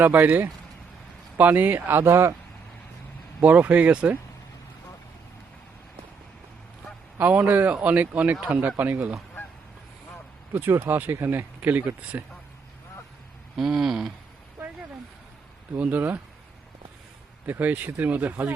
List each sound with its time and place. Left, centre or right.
0.0 s speech: right
3.4 s speech: right
7.2 s speech: right
10.5 s speech: right
13.6 s a sound: centre
15.8 s speech: right
17.4 s speech: right